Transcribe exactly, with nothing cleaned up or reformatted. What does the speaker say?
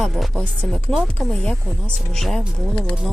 Або ось цими кнопками, як у нас вже було в одному.